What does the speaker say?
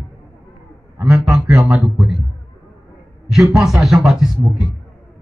En même temps que Amadou Koné. Je pense à Jean-Baptiste Moquet.